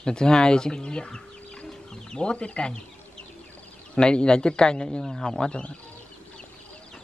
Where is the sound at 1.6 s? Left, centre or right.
Centre.